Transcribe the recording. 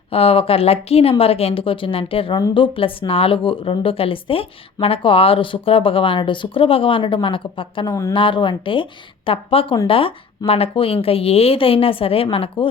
ఒక లక్కీ నెంబర్కి ఎందుకు వచ్చిందంటే 2 + 4 2 కలిస్తే మనకు 6 శుక్ర భగవానుడు. శుక్ర భగవానుడు మనకు పక్కన ఉన్నారు అంటే తప్పకుండా మనకు ఇంకా ఏదైనా సరే మనకు.